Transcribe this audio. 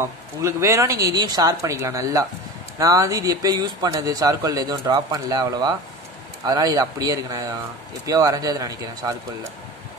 உங்களுக்கு வேணும்னா நீங்கள் இதையும் ஷார்ப் பண்ணிக்கலாம் நல்லா. நான் வந்து இது எப்பயோ யூஸ் பண்ணது, சார்கோலில் எதுவும் ட்ரா பண்ணல அவ்வளோவா, அதனால் இது அப்படியே இருக்கு. நான் எப்பயோ வரைஞ்சது நினைக்கிறேன் சார்கோலில்.